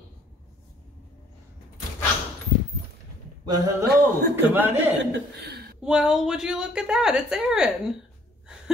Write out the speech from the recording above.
Well, hello. Come on in. Well, would you look at that? It's Aaron.